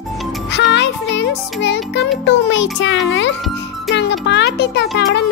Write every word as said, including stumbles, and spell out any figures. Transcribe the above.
Hi friends, welcome to my channel. நாங்கள் பாட்டி தாத்தாவோட.